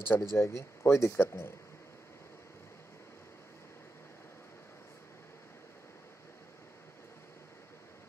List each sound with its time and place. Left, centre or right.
0.1 s speech: left